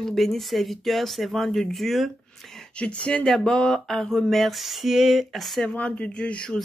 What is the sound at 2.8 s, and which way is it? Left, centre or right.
Speech, left.